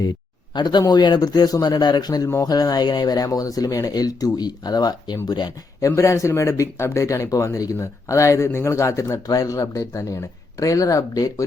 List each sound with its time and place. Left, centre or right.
0.5 s speech: left
5.8 s speech: left